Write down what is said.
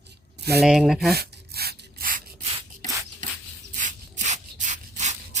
แมลงนะคะ